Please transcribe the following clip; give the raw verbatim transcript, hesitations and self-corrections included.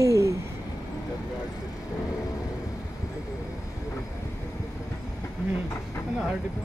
हम्म। ना हर डिब्बे।